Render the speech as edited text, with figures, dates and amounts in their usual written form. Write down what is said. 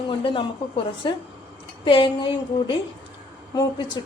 കൊണ്ട് നമുക്ക് കുറച്ച് തേങ്ങയും കൂടി മൂപ്പിച്ചിട്ട്.